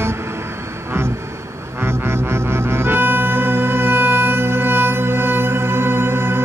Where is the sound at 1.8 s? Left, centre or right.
Right.